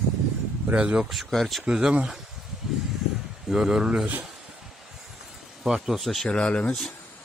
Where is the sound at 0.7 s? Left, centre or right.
Centre.